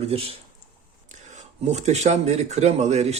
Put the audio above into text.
Muhteşem bir kremalı erişte.